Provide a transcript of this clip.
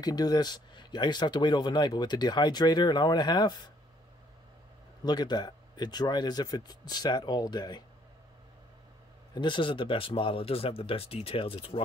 You can do this. I used to have to wait overnight, but with the dehydrator, an hour and a half, look at that. It dried as if it sat all day. And this isn't the best model. It doesn't have the best details. It's rough.